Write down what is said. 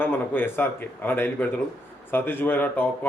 మనకు ఎస్ఆర్కే అలా డైలీ పెడతాడు. సతీష్ పోయిన టాప్.